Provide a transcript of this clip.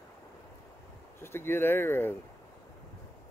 Just a good arrow.